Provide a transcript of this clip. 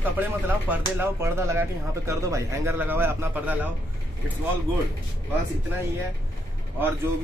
कपड़े मत लाओ, पर्दे लाओ, पर्दा लगा के यहाँ पे कर दो भाई, हैंगर लगा हुआ है, अपना पर्दा लाओ, it's all good, बस इतना ही है। और जो।